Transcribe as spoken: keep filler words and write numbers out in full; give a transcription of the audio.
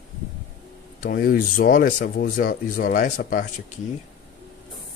Então eu isolo essa, vou isolar essa parte aqui.